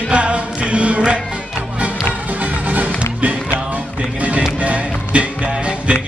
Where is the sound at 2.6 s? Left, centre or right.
Right.